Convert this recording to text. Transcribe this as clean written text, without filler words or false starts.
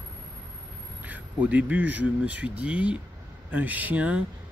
Au début, je me suis dit, un chien